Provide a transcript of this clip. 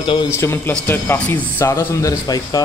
तो instrument cluster काफ़ी ज़्यादा सुंदर है इस बाइक का।